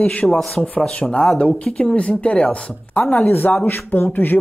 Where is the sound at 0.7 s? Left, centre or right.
Left.